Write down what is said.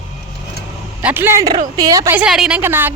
అట్లనే అంటారు. తీరా పైసలు అడిగినాక నాకు.